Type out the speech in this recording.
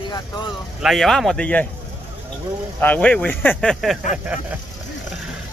Diga todo. La llevamos, DJ. A huevo.